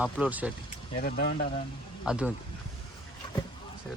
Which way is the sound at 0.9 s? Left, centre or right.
Left.